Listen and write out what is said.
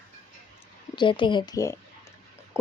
जैते घतिए।